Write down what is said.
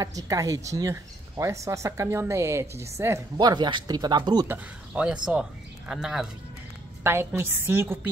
De carretinha. Olha só essa caminhonete de serve. Bora ver as tripas da bruta. Olha só a nave. Tá é com uns 5.